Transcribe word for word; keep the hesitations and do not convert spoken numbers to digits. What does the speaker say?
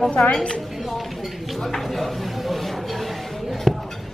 Times.